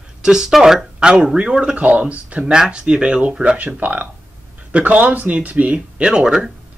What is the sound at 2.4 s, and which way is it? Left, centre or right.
Speech, centre.